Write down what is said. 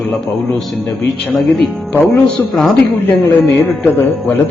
പൗലോസിന്റെ വീക്ഷണഗതി. പൗലോസ് പ്രാതികൂല്യങ്ങളെ നേരിട്ടത്.